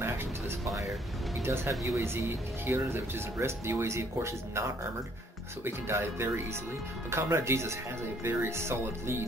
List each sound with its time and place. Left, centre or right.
1.4 s speech: right
1.7 s speech: right